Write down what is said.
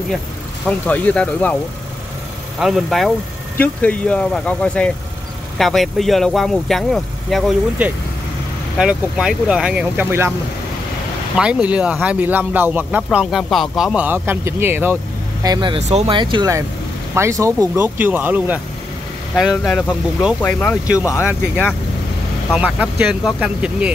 Nha. Phong thủy người ta đổi màu. Đó, mình báo trước khi bà con coi xe. Cà vẹt bây giờ là qua màu trắng rồi nha cô chú anh chị. Đây là cục máy của đời 2015. Máy 215 đầu mặt nắp ron cam cò có mở, canh chỉnh nhẹ thôi. Em này là số máy chưa làm, máy số buồng đốt chưa mở luôn nè. Đây là phần buồng đốt của em nó là chưa mở anh chị nha. Còn mặt nắp trên có canh chỉnh nhẹ.